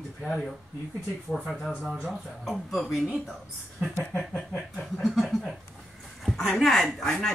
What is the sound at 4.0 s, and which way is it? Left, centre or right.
Speech, left.